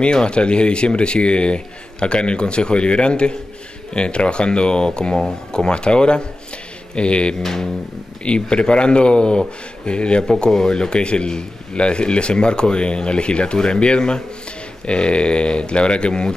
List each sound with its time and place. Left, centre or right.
0.0 s a man's voice: left
7.3 s a sound: centre
8.2 s a man's voice: left